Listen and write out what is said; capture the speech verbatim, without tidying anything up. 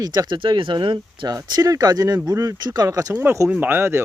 이짝 저짝에서는 자, 칠 일까지는 물을 줄까 말까 정말 고민 많아야 돼요.